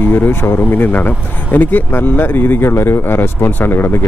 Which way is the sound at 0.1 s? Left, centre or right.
Left.